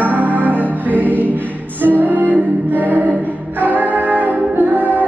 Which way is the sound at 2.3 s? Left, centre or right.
Right.